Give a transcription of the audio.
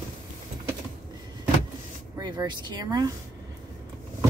Reverse camera.